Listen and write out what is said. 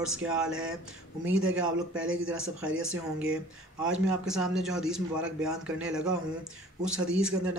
क्या हाल है? उम्मीद है कि आप लोग पहले की तरह सब खैरियत से होंगे। आज मैं आपके सामने जो हदीस मुबारक बयान करने लगा हूँ, उस हदीस के अंदर।